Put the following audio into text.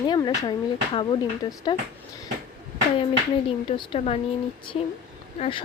আমরা সবাই মিলে খাবো ডিম টোস্টটা। তাই আমি এখানে ডিম টোস্টটা বানিয়ে নিচ্ছি। আর।